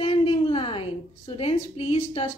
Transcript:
Standing line. Students, please touch.